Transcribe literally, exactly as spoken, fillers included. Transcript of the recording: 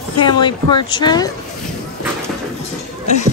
Family portrait.